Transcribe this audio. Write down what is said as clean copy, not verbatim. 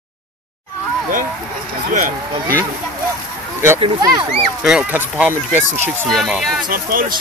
Ne? Hm? Ja. Genug Fotos gemacht. Ja, genau, kannst du ein paar mit die besten schickst du mir mal. São Paulo.